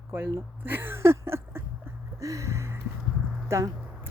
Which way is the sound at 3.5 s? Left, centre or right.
Right.